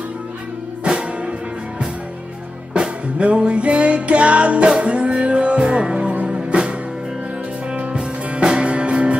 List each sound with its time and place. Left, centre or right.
0.8 s music: right
2.7 s music: right
7.7 s music: right